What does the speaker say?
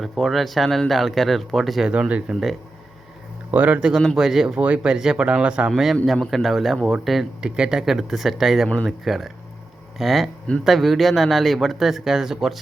Reporter ചാനലിന്റെ ആൾക്കാർ report ചെയ്തുകൊണ്ടിരിക്കുന്നുണ്ട്. ഓരോരുത്തർക്കൊന്നും പോയി പരിചയപ്പെടാനുള്ള സമയം നമുക്കുണ്ടാവില്ല. ബോട്ട് ടിക്കറ്റൊക്കെ എടുത്ത് സെറ്റായി നമ്മൾ നിൽക്കുകയാണ്. ഇന്നത്തെ വീഡിയോ എന്ന് പറഞ്ഞാൽ ഇവിടുത്തെ കുറച്ച്.